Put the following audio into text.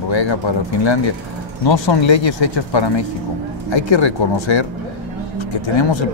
Noruega, para Finlandia. No son leyes hechas para México. Hay que reconocer que tenemos el